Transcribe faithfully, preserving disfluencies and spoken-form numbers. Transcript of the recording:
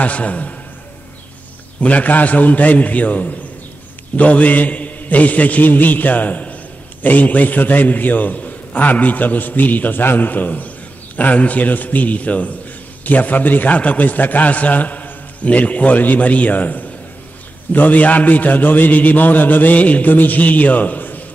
Casa, una casa, un tempio, dove essa ci invita, e in questo tempio abita lo Spirito Santo, anzi è lo Spirito che ha fabbricato questa casa nel cuore di Maria. Dove abita, dove dimora, dove è il domicilio.